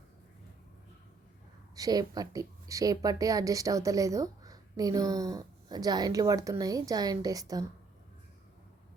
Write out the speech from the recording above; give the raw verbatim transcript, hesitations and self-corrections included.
Shape పట్టి shape పట్టి adjust అవుతలేదు. నేను జాయింట్లు పడుతున్నాయి, జాయింట్ వేస్తాను.